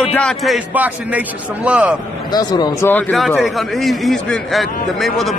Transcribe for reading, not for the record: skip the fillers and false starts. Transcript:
Donta's Boxing Nation some love. That's what I'm talking about. He's been at the Mayweather.